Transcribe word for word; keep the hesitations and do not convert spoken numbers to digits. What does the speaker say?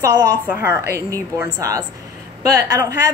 Fall off of her at newborn size. But I don't have